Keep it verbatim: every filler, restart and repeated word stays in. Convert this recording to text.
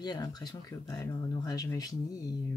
Elle a l'impression que bah, elle n'aura jamais fini et.